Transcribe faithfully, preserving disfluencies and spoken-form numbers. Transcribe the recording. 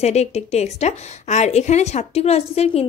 সাইডে একটি একটি এক্সট্রা। আর এখানে সাতটি ক্রস স্টিচের কিন্তু।